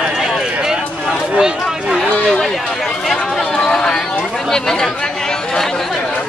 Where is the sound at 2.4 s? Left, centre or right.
Centre.